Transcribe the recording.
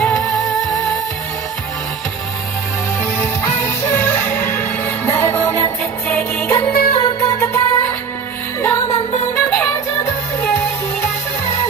널 보면 재채기가 나올 것 같아. 너만 보면 해주고픈 얘기가 참.